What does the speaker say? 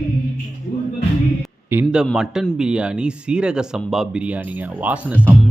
இந்த மட்டன் பிரியாணி சீரக சம்பா பிரியாணிங்க. வாசனை.